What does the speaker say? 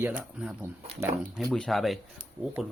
เยอะแล้วนะครับผมแบ่งให้บูชาไปโอ้คน